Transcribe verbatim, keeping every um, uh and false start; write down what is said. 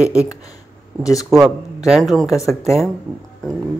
एक जिसको आप ग्रैंड रूम कह सकते हैं।